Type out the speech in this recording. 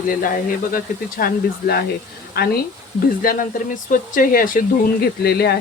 आहे. बघा किती छान भिजलं आहे आणि भिजल्यानंतर मी स्वच्छ हे असे धुवून घेतलेले आहे.